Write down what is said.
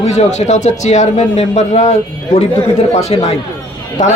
অভিযোগ সেটা হচ্ছে চেয়ারম্যান মেম্বাররা গরিব দুঃখীদের পাশে নাই। তারা।